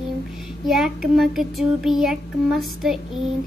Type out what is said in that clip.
إياك نعبد وإياك نستعين.